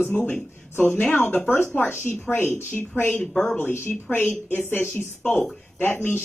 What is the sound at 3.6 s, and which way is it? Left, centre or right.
A woman's voice, left.